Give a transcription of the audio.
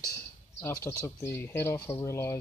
After I took the head off, I realised